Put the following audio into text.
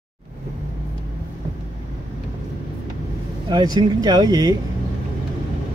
Xin kính chào quý vị.